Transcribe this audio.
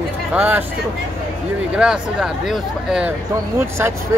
Castro, e graças a Deus estou muito satisfeito.